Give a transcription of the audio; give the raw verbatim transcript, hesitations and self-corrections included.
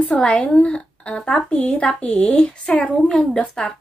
Selain uh, tapi tapi serum yang didaftarkan